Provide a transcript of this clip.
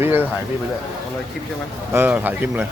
พี่จะถ่ายพี่ไปเลย เอาเลยคลิปใช่ไหม เออถ่ายคลิปเลย